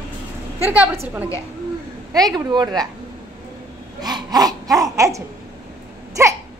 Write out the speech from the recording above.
திருக்கா பிடிச்சிருக்கு உனக்கு. ஏய்க்கு இப்படி ஓடுற? சே.